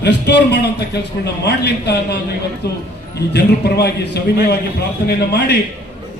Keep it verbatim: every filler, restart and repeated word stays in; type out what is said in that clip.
Restore ಮಾಡುವಂತ ಕೆಲಸಗಳನ್ನ ಮಾಡ್ಲಿ ಅಂತ ನಾನು ಇವತ್ತು ಈ ಜನರ ಪರವಾಗಿ ಸವಿನಯವಾಗಿ ಪ್ರಾರ್ಥನೆಯನ್ನ ಮಾಡಿ.